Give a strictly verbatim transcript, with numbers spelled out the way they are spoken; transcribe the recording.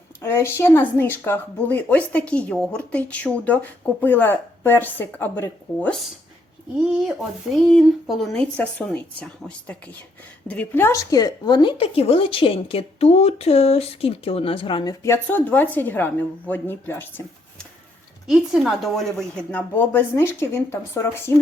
Е, Ще на знижках були ось такі йогурти, чудо. Купила персик абрикос і один полуниця суниця. Ось такий. Дві пляшки, вони такі величенькі. Тут е, скільки у нас грамів? п'ятсот двадцять грамів в одній пляшці. І ціна доволі вигідна, бо без знижки він там сорок сім.